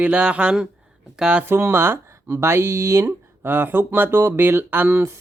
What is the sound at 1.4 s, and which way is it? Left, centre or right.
Speech, right.